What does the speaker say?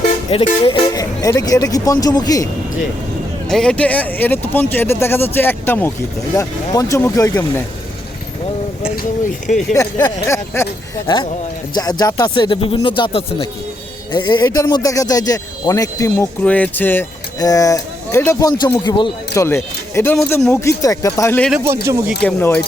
এটা কি পঞ্চমুখী? এটা তো এটা দেখা যাচ্ছে একটা মুখী, তো এটা পঞ্চমুখী হয় কেমনে? হ্যাঁ, জাত আছে, এটা বিভিন্ন জাত আছে নাকি? এটার মধ্যে দেখা যায় যে অনেকটি মুখ রয়েছে, এটা পঞ্চমুখী বল চলে, এটার মধ্যে মুখই তো একটা, তাহলে এটা পঞ্চমুখী কেমনে হয়?